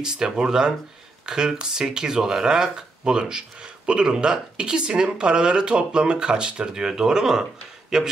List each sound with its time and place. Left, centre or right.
0.0 s speech: right